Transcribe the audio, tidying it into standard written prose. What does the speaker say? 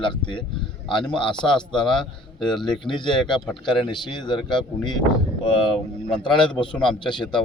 लागते. आणि मग असं असताना लेखणीच्या एका फटकाऱ्यानिशी जर का कुणी मंत्रालयात बसून आमच्या शेतावर.